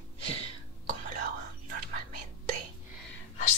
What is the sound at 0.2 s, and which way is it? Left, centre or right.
Whispering, right.